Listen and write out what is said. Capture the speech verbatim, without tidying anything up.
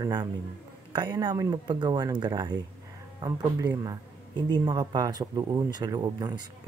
Namin, kaya namin magpagawa ng garahe. Ang problema, hindi makapasok doon sa loob ng.